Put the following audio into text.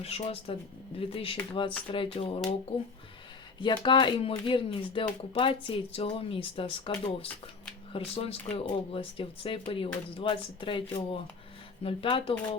6.2023 року. Яка ймовірність деокупації цього міста Скадовськ Херсонської області в цей період з 23.05?